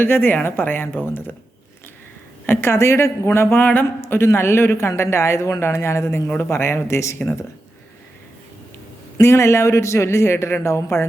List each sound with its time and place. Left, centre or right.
0.0 s speech: left
2.5 s a man's voice: left
4.2 s a man's voice: left
9.2 s a man's voice: left